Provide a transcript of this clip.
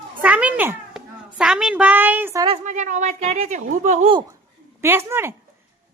સામીન ને સામીનભાઈ સરસ મજાનો અવાજ કાઢે છે, હુબહુ ભેંસનો ને.